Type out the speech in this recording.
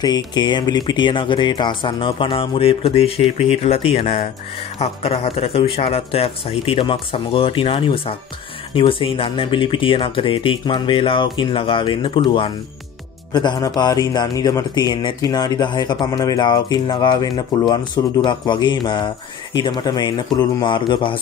දිස්ත්‍රික්කයේ ඇඹිලිපිටිය නගරයට ආසන්නව පනාමුරේ ප්‍රදේශයේ පිහිටලා තියෙන අක්කර 4ක විශාලත්වයක් සහිත ඉඩමක් සමග වටිනා නිවසක්. නිවසේ ඉඳන් ඇඹිලිපිටිය නගරයට ඉක්මන් වේලාවකින් ළඟා වෙන්න පුළුවන්. ප්‍රධාන පාරේ ඉඳන් ඉඩමට තියෙන්නේත් විනාඩි 10ක පමණ වේලාවකින් ළඟා වෙන්න පුළුවන් සුළු දුරක් වගේම ඉඩමටම එන්න පුළුවන් මාර්ග පහසු.